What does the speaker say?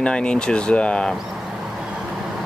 Inches.